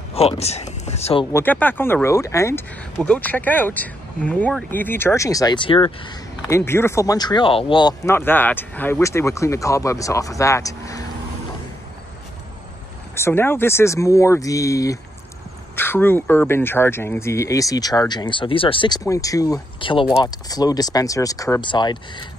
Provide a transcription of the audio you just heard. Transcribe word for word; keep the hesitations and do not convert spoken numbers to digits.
Hooked. So we'll get back on the road and we'll go check out more E V charging sites here in beautiful Montreal. Well, not that. I wish they would clean the cobwebs off of that. So now this is more the true urban charging, the A C charging. So these are six point two kilowatt flow dispensers curbside.